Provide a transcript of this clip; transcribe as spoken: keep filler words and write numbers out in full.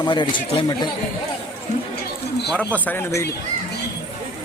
மாதிரி ஆயிடுச்சு கிளைமேட்டு. வரப்போ சரியான வெயில்.